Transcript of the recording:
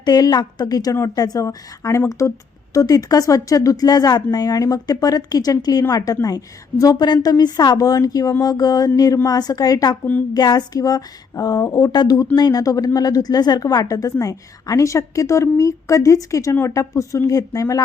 तेल लागतं किचन ओट्याचं आणि मग तो तो तितका स्वच्छ धुतला जात नाही आणि मग ते परत किचन क्लीन वाटत नाही. जोपर्यंत मी साबण किंवा मग निरमा असं काही टाकून गॅस किंवा ओटा धुत नाही ना, तोपर्यंत मला धुतल्यासारखं वाटतच नाही. आणि शक्यतोवर मी कधीच किचन ओटा पुसून घेत नाही. मला.